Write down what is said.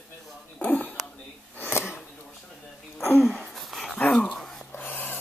Oh.